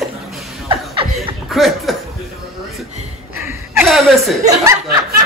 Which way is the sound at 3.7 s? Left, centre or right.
Centre.